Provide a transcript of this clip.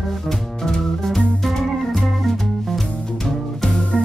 (no speech)